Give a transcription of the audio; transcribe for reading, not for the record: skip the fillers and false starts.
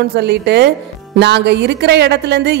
சொல்லிட்டு நாங்க இருக்கிற இடத்துல இருந்து.